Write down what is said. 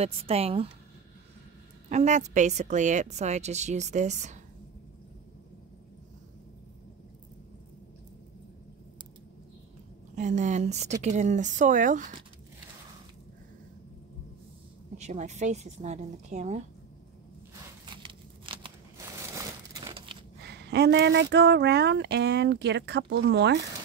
Its thing. And that's basically it. So I just use this. And then stick it in the soil. Make sure my face is not in the camera. And then I go around and get a couple more.